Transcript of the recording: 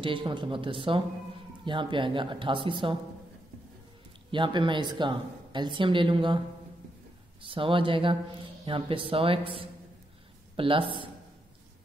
का मतलब होता है 100, यहाँ पे आएगा 8800। यहाँ पे मैं इसका LCM ले लूँगा, 100 आ जाएगा। यहाँ पे 100x plus.